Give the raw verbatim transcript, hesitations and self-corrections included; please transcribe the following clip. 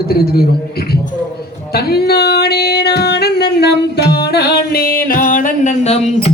தெரிவித்துக் கொள்கிறோம். தன்னானே நானன்னம் தானானே நானன்னம்.